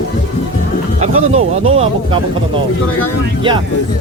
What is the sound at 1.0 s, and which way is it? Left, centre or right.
Speech, right.